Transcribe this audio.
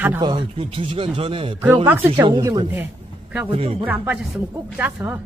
다 나와. 오빠, 2시간 전에. 그럼 박스째 옮기면 돼. 그래갖고 좀 물 안 빠졌으면 꼭 짜서.